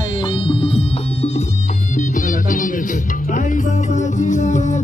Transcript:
लता मंगेशकर. आई बाबाची.